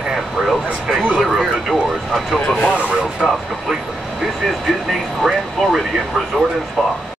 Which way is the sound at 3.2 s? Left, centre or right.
Centre.